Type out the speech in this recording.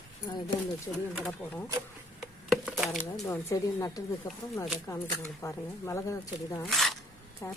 இதான் இந்த செடியை நட போகிறோம். பாருங்கள், இந்த செடியை நட்டதுக்கப்புறம் நான் அதை காமிக்கிறேன் பாருங்கள். மிளகா செடி தான்.